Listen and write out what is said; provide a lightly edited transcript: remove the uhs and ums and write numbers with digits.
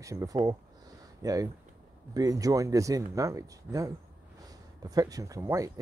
Before, you know, being joined as in marriage. No, perfection can wait.